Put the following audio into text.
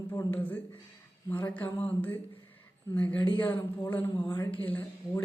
போன்றது மறக்காமல் வந்து இந்த கடிகாரம் போல் நம்ம வாழ்க்கையில் ஓடி.